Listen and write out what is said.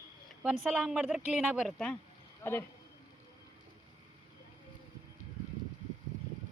ಒಂದು ಸಲ ಹಂಗೆ ಮಾಡಿದ್ರೆ ಕ್ಲೀನಾಗಿ ಬರುತ್ತಾ ಅದು.